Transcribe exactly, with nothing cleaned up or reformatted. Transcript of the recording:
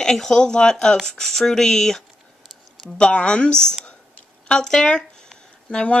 A whole lot of fruity bombs out there, and I want